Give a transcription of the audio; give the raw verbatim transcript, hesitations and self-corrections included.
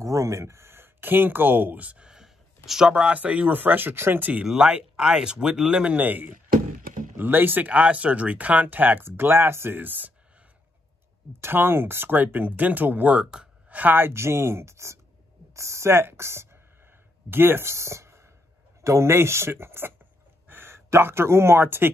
Grooming, Kinko's, Strawberry Acai Refresher Trenti, light ice with lemonade, LASIK eye surgery, contacts, glasses, tongue scraping, dental work, hygiene, sex, gifts, donations, Doctor Umar tickets.